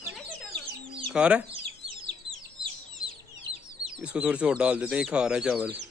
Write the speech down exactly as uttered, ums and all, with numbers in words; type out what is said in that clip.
खा रहा है, इसको थोड़े से और डाल देते हैं, ये खा रहा है चावल।